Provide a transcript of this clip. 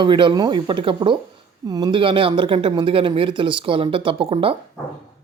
వీడియోలను ఇప్పటికప్పుడు ముందుగానే, అందరికంటే ముందుగానే మీరు తెలుసుకోవాలంటే తప్పకుండా.